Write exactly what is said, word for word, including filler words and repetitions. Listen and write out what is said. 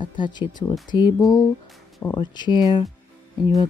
Attach it to a table or a chair, and you are